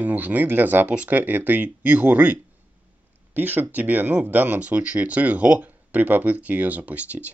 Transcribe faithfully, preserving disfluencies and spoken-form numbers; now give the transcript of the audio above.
Нужны для запуска этой игры. Пишет тебе, ну, в данном случае C S G O, при попытке ее запустить.